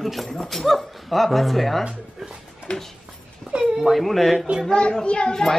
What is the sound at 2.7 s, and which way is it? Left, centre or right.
Speech, left.